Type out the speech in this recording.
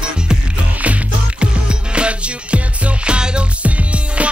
But you can't, so I don't see.